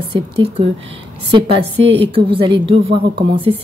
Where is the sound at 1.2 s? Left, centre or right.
Right.